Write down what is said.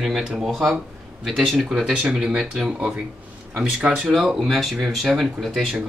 מילימטרים רוחב ו-9.9 מילימטרים עובי. המשקל שלו הוא 177.9 גרם.